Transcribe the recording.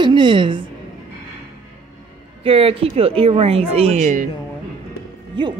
Goodness. Girl, keep your earrings in. You.